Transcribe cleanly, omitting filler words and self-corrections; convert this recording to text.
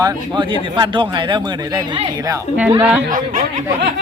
พอที่สิฟันท่งไห้ได้มือนี่ได้ดีกีแล้ว แม่นบ่ ได้ดี